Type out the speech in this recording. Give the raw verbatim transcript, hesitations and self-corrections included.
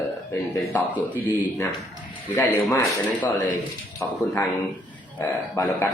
เป็นเป็นตอบโจทย์ที่ดีนะคือได้เร็วมากฉะนั้นก็เลยขอบคุณทาง บาโลกัส.